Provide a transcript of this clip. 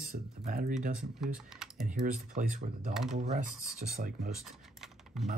So that the battery doesn't lose. And here's the place where the dongle rests, just like most.